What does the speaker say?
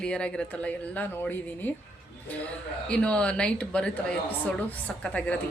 Clear ಆಗಿರುತ್ತಲ್ಲ, ಎಲ್ಲ ನೋಡಿದ್ದೀನಿ. ಇನ್ನು ನೈಟ್ ಬರುತ್ತಲ್ಲ ಎಪಿಸೋಡು, ಸಖತ್ತಾಗಿರುತ್ತೆ.